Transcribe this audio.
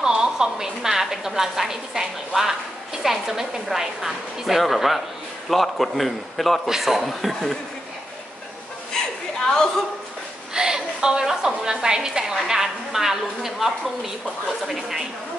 องๆคอมเมนต์มาเป็นกำลังใจให้พี่แจงหน่อยว่าพี่แจงจะไม่เป็นไรค่ะพี่แจง ไม่ว่าแบบว่า รอดกดหนึ่งไม่รอดกดสอง ไม่เอา เอาเป็นว่าส่งกำลังใจให้พี่แจงละกันมาลุ้นกันว่าพรุ่งนี้ผลตรวจจะเป็นยังไง